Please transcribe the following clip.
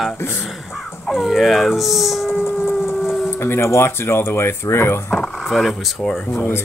Yes. I mean, I walked it all the way through, but it was horrifying. It was